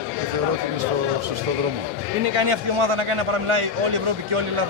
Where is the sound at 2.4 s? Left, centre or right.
Right.